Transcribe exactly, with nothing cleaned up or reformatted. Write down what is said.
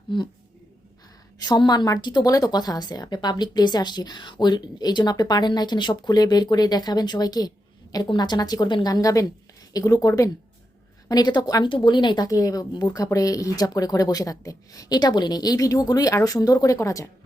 সম্মান মার্জিত বলে তো কথা আছে। আপনি পাবলিক প্লেসে আসছি, ওই এই জন্য আপনি পারেন না এখানে সব খুলে বের করে দেখাবেন সবাইকে, এরকম নাচানাচি করবেন, গান গাবেন, এগুলো করবেন। মানে এটা তো আমি তো বলি নাই তাকে বোরখা পরে হিজাব করে ঘরে বসে থাকতে, এটা বলি নাই। এই ভিডিওগুলোই আরও সুন্দর করে করা যায়।